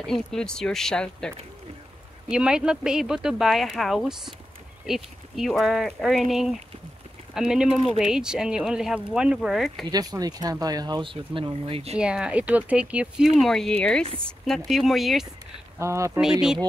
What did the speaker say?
Includes your shelter. You might not be able to buy a house if you are earning a minimum wage and you only have one work. You definitely can't buy a house with minimum wage. Yeah, it will take you a few more years. Not few more years. Probably maybe.